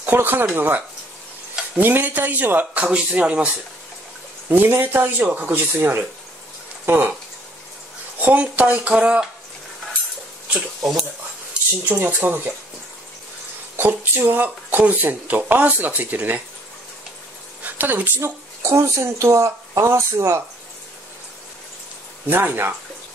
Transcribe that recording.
これかなり長い。2メーター以上は確実にあります。2メーター以上は確実にある。うん。本体から、ちょっと、お前、慎重に扱わなきゃ。こっちはコンセント。アースがついてるね。ただ、うちのコンセントは、アースは、ないな。